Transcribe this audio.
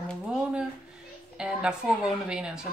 Wonen. En daarvoor woonden we in een